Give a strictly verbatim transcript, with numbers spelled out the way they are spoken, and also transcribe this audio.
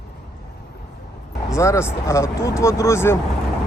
Зараз, а тут, от, друзі,